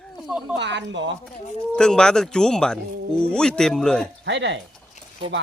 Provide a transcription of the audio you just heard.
มันบานบ่ เทิงบานเทิงจูมบาดนี่ อุ้ย เต็มเลย ไผได้